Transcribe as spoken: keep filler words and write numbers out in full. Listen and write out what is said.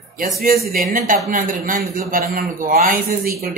SVS இது என்ன தப்பு நடந்திருக்குன்னா, இந்த இடத்துல பாருங்க, நம்மளுக்கு voices equal.